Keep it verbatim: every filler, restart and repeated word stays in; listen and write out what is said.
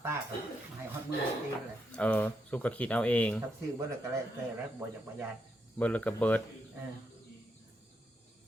ป้าก็ให้ฮอดมือตีนเลย เออ สู้ก็คิดเอาเอง ครับซื้อเบิดแล้วก็แล้วแต่แล้วบ่อยากประหยัด เบิร์ดแล้วก็เบิร์ด เออ